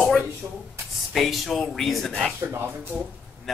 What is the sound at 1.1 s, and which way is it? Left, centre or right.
Speech, centre.